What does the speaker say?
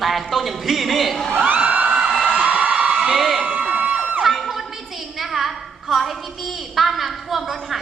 แต่ต้องอย่างพี่นี่ นี่ ถ้าพูดไม่จริงนะคะ ขอให้พี่บี้บ้านน้ำท่วมรถหาย